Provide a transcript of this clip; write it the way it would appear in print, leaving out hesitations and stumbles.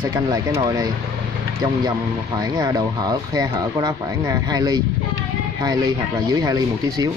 Sẽ canh lại cái nồi này trong vòng khoảng độ hở, khe hở của nó khoảng 2 ly, 2 ly hoặc là dưới 2 ly một tí xíu.